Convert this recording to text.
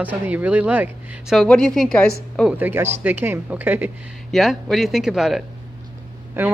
Something you really like. So what do you think, guys? Oh, they came. Okay. Yeah? What do you think about it? I don't.